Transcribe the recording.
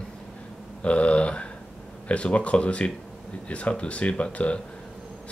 As to what causes it, it's hard to say, but.